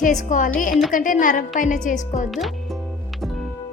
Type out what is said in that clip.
చేసుకోవాలి, ఎందుకంటే నరం పైన చేసుకోవద్దు.